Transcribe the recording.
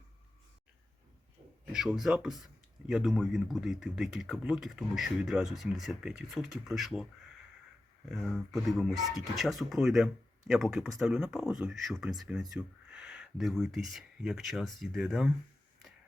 Пішов запис. Я думаю, він буде йти в декілька блоків, тому що відразу 75% пройшло. Подивимось, скільки часу пройде. Я поки поставлю на паузу, що, в принципі, на цю дивитись, як час йде, да?